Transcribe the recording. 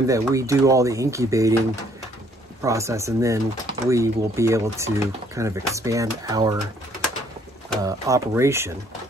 That we do all the incubating process, and then we will be able to kind of expand our operation.